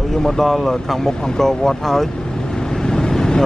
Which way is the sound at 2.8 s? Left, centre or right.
Left.